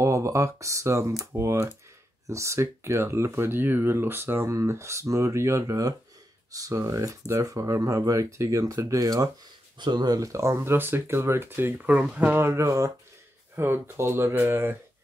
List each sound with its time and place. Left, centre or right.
0.0 s speech: right
9.8 s speech: right
10.2 s speech: right
12.0 s speech: centre
12.3 s speech: right
13.6 s speech: right